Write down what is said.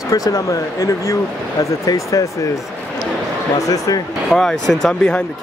Person I'm gonna interview as a taste test is my sister. All right, since I'm behind the